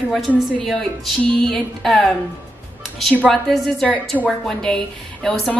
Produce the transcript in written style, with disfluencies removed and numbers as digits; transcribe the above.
You're watching this video, she brought this dessert to work one day. It was someone.